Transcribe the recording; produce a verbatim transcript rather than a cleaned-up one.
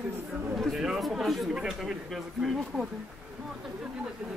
Я вас попрошу з кабінету вийти, я закрию. Виходимо.